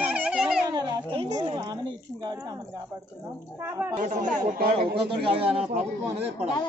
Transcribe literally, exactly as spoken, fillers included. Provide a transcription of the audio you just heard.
తెలంగాణ రాష్ట్రంలో ఆమెను ఇచ్చింది కాబట్టి ఆమెను కాపాడుతున్నాం. ఒక్కరితో కాదు, ప్రభుత్వం అనేది ఏర్పడాలి.